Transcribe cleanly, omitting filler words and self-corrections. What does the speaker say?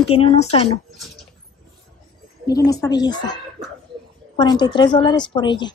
Tiene uno sano. Miren esta belleza. $43 por ella.